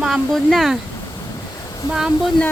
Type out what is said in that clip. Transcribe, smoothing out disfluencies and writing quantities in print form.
Maambon na. Maambon na.